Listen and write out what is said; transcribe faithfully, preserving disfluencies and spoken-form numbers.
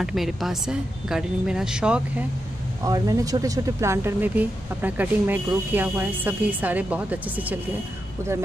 मेरे पास है, गार्डनिंग मेरा शौक़ है और मैंने छोटे छोटे प्लांटर में भी अपना कटिंग में ग्रो किया हुआ है। सभी सारे बहुत अच्छे से चल गए। उधर।